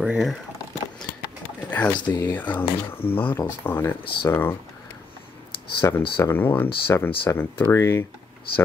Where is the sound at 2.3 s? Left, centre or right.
Left.